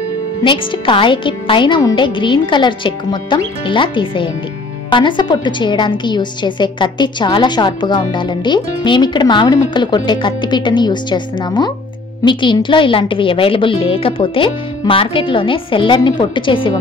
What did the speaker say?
Next కాయకి పైన ఉండే green colour చెక్కు మొత్తం ఇలా తీసేయండి. పనస పొట్టు చేయడానికి యూస్ చేసే కత్తి చాలా షార్ప్గా ఉండాలండి. మేము ఇక్కడ మామిడి ముక్కలు కొట్టే కత్తిపీటని యూస్ చేస్తున్నాము. మీకు ఇంట్లో ఇలాంటివి అవైలబుల్ లేకపోతే మార్కెట్లోనే సెల్లర్ని పొట్టు చేసి